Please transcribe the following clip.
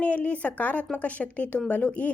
ಮನೆಯಲ್ಲಿ ಸಕಾರಾತ್ಮಕ ಶಕ್ತಿ ತುಂಬಲು ಈ.